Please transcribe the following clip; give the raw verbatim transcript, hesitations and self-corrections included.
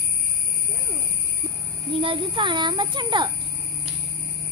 നിങ്ങൾക്ക് കാണാൻ പറ്റുണ്ടോ?